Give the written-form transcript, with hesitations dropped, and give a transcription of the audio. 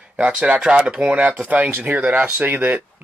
Like I said, I tried to point out the things in here that I see that